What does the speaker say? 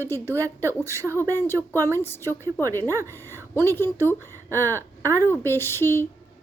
যদি দু একটা উৎসাহব্যঞ্জক কমেন্টস চোখে পড়ে না, উনি কিন্তু আরও বেশি।